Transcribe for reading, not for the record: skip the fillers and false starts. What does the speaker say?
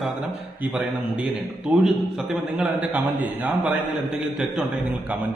സാധനം ഈ പറയുന്ന മുടിയനെ തൊഴുത്. സത്യം നിങ്ങൾ അതിന്റെ കമന്റ് ചെയ്യും. ഞാൻ പറയുന്നതിൽ എന്തെങ്കിലും തെറ്റുണ്ടെങ്കിൽ നിങ്ങൾ കമന്റ്.